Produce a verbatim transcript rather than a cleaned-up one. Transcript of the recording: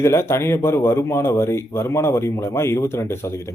இதில் தனிநபர் வருமான வரி வருமான வரி மூலமாக இருபத்தி ரெண்டு சதவீதம்.